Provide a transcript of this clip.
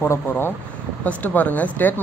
போட போகிறோம். ஃபஸ்ட்டு பாருங்கள், ஸ்டேட்மெண்ட்.